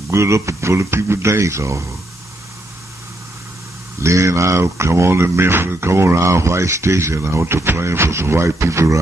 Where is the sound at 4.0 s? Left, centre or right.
Right.